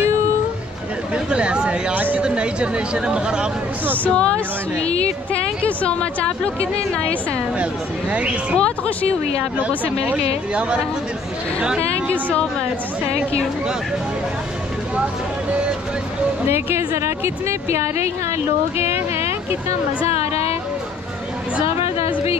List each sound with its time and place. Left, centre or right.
1.1 s speech: right
2.0 s speech: right
2.2 s speech: right
3.9 s a woman's voice: left
8.1 s speech: right
8.5 s a woman's voice: left
9.6 s speech: right
12.1 s a woman's voice: left
16.4 s a woman's voice: right